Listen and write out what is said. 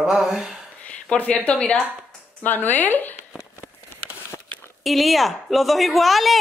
Por cierto, mira, Manuel y Lía, los dos iguales.